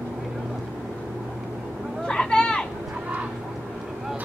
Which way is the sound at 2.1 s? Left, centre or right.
Centre.